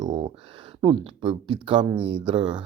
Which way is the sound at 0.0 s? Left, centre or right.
Centre.